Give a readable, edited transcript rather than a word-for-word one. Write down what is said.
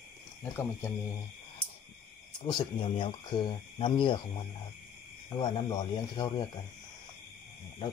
แล้วก็มันจะมี รู้สึกเหนียวๆก็คือน้ำเยื่อของมันนะครับหรือว่าน้ำหล่อเลี้ยงที่เขาเรียกกัน แล้ว